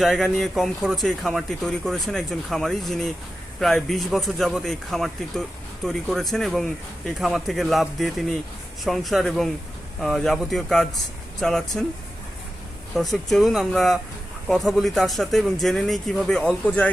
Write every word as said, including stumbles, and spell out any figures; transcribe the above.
জায়গা নিয়ে কম খরচে এই খামারটি তৈরি করেছেন একজন খামারি, যিনি প্রায় বিশ বছর যাবৎ এই খামারটি তো- তৈরি করেছেন এবং এই খামার থেকে লাভ দিয়ে তিনি সংসার এবং আহ, যাবতীয় কাজ চালাচ্ছেন। দর্শক, চলুন আমরা কথা বলি তার সাথে এবং জেনে নেই কিভাবে অল্প জায়গা।